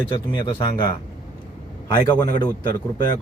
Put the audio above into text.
तुम्ही आता सांगा, आहे का कोणाकडे उत्तर? कृपया.